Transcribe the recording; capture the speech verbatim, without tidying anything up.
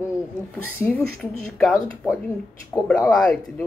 um possível estudo de caso que podem te cobrar lá, entendeu?